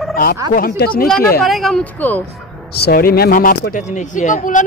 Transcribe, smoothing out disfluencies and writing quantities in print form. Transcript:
आपको हम टच नहीं किए। पड़ेगा मुझको। सॉरी मैम, हम आपको टच नहीं किए।